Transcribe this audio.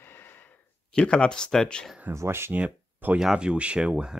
Kilka lat wstecz właśnie pojawił się